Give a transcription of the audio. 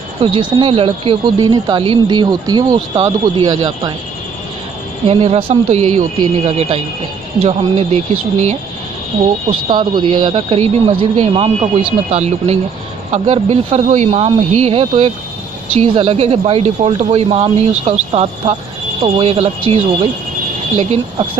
तो जिसने लड़के को दीनी तालीम दी होती है वो उस्ताद को दिया जाता है। यानी रस्म तो यही होती है निकाह के टाइम पे, जो हमने देखी सुनी है वो उस्ताद को दिया जाता है। करीबी मस्जिद के इमाम का कोई इसमें ताल्लुक़ नहीं है। अगर बिलफ़र्ज़ वो इमाम ही है तो एक चीज़ अलग है कि बाई डिफ़ॉल्ट वो इमाम ही उसका उस्ताद था, तो वो एक अलग चीज़ हो गई। लेकिन अक्सर।